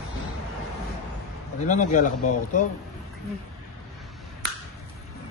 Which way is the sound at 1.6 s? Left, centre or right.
Left.